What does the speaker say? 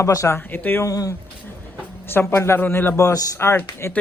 Boss ha, ito yung isang panlaro nila Boss Art. Ito.